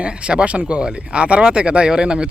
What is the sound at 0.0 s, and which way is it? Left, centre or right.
Speech, right.